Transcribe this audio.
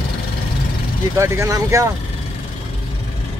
ये गाड़ी का नाम क्या?